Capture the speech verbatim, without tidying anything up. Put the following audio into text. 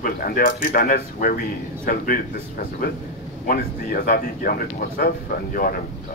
And there are three banners where we celebrate this festival. One is the Azadi Ki Amrit Mahotsav and your.